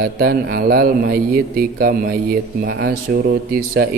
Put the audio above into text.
Tan alal mayyiti ka mayit ma'a syuruti.